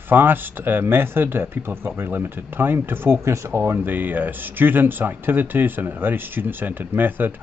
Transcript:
Fast method, people have got very limited time to focus on the students' activities, and a very student-centered method.